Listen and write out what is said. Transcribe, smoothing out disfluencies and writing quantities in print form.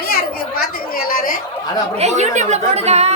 இருக்கு, பாத்துக்கங்க எல்லாரும். யூடியூப்ல போடுங்க.